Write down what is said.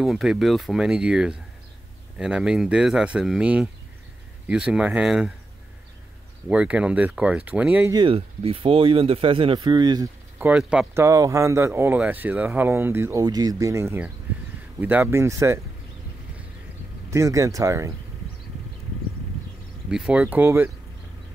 And pay bills for many years. And I mean this as in me using my hand working on this car. It's 28 years before even the Fast and the Furious cars popped out, Honda, all of that shit. That's how long these OGs been in here. With that being said, things get tiring. Before COVID,